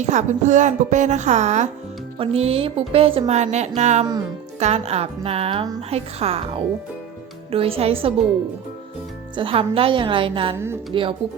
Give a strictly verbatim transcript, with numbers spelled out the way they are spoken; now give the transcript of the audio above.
ค่ะเพื่อนๆปูเป้นะคะ วันนี้ปูเป้จะมาแนะนำการอาบน้ำให้ขาว โดยใช้สบู่ จะทำได้อย่างไรนั้น เดี๋ยวปู